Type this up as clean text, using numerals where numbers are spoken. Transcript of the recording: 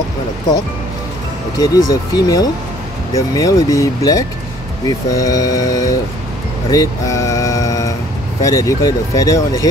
Not a cock. Okay, this is a female. The male will be black with a red feather. Do you call it a feather on the head?